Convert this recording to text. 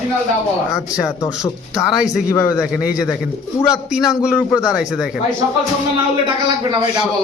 আচ্ছা দর্শক, দাঁড়াইছে কিভাবে দেখেন, এই যে দেখেন পুরা 3 আঙ্গুলের উপরে দাঁড়াইছে দেখেন। ভাই সকাল সন্ধ্যা না হলে টাকা লাগবে না ভাই, ডাবল।